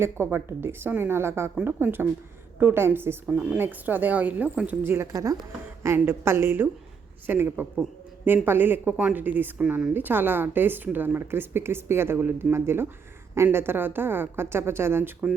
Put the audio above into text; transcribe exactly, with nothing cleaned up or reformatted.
ఎక్కువ పట్టుద్ది. సో నేను అలా కాకుండా కొంచెం టూ టైమ్స్ తీసుకున్నాము. నెక్స్ట్ అదే ఆయిల్లో కొంచెం జీలకర్ర అండ్ పల్లీలు, శనగపప్పు. నేను పల్లీలు ఎక్కువ క్వాంటిటీ తీసుకున్నానండి, చాలా టేస్ట్ ఉంటుంది అనమాట, క్రిస్పీ క్రిస్పీగా తగులుద్ది మధ్యలో. అండ్ తర్వాత కచ్చాపచ్చా దంచుకున్న.